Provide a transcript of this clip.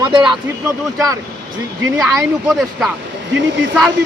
আমাদের আসিফ নজরুল স্যার, যিনি আইন উপদেষ্টা, যিনি বিচার।